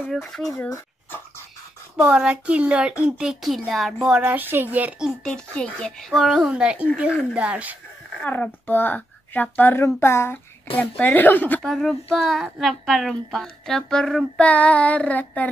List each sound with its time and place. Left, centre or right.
0.1 s a woman's voice: centre
2.0 s a woman's voice: centre
4.2 s speech: right
5.2 s child singing: centre
6.1 s speech: centre
8.2 s a child's voice: left
9.8 s speech: left
10.8 s speech: left
11.6 s a woman's voice: centre
14.4 s child singing: centre